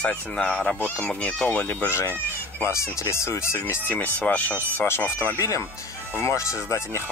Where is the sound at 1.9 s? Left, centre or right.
Left.